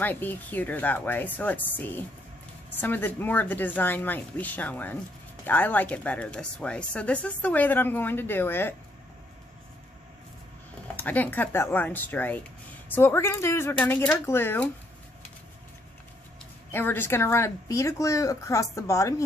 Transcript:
Might be cuter that way. So let's see. Some of the more of the design might be showing. I like it better this way. So this is the way that I'm going to do it. I didn't cut that line straight. So what we're going to do is we're going to get our glue, and we're just going to run a bead of glue across the bottom